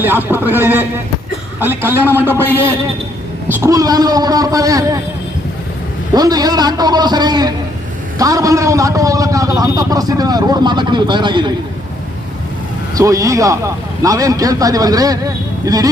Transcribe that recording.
ಅಲ್ಲಿ ಆಸ್ಪತ್ರೆಗಳಿದೆ, ಅಲ್ಲಿ ಕಲ್ಯಾಣ ಮಂಟಪ ಇದೆ, ಸ್ಕೂಲ್ ವ್ಯಾನ್ಗಳು ಓಡಾಡ್ತವೆ. ಒಂದು ಎರಡು ಆಟೋಗಳು ಸರಿಯಾಗಿ, ಕಾರ್ ಬಂದ್ರೆ ಒಂದು ಆಟೋ ಹೋಗ್ಲಿಕ್ಕಾಗಲ್ಲ ಅಂತ ಪರಿಸ್ಥಿತಿ ರೋಡ್ ಮಾಡ್ಲಿಕ್ಕೆ ನೀವು ತಯಾರಾಗಿದ್ದೀರಿ. ಸೊ ಈಗ ನಾವೇನ್ ಕೇಳ್ತಾ ಇದೀವಿ ಅಂದ್ರೆ, ಇದು ಇಡೀ.